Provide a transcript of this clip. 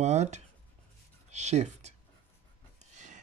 Shift.